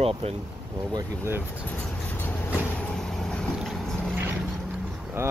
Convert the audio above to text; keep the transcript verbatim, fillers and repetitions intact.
Up in, or where he lived.